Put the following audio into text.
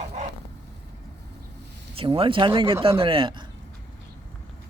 정말 잘생겼다, 너네.